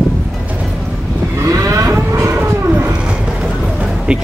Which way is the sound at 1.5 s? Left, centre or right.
Right.